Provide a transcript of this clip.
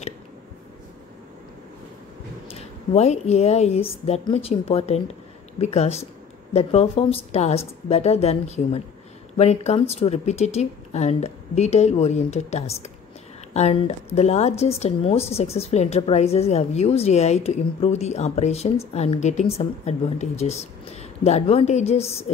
Why AI is that much important? Because that performs tasks better than human when it comes to repetitive and detail oriented tasks. And the largest and most successful enterprises have used AI to improve the operations and getting some advantages. The advantages